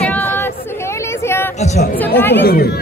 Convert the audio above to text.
Suhail is here. अच्छा, So guys, okay.